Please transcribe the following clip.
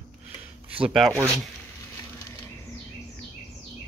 Flip outward.